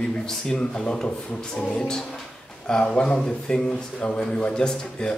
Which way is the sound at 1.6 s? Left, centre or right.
Left.